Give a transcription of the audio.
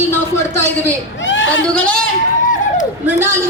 ನಾವು ಕೊಡ್ತಾ ಇದೀವಿ. ಬಂಧುಗಳೇ, ಮೃಣಾಲ್.